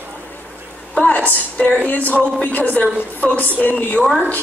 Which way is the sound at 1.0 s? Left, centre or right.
Left.